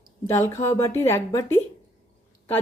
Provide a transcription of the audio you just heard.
ডাল খাওয়া বাটির এক বাটি।